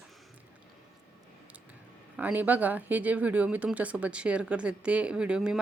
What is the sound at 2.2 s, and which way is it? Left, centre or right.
A woman's voice, right.